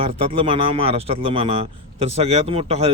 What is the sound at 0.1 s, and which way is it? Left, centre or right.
Speech, centre.